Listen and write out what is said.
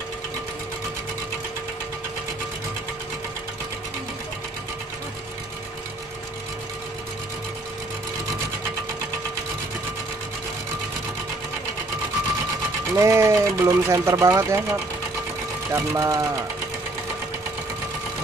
Ini belum center banget ya, karena.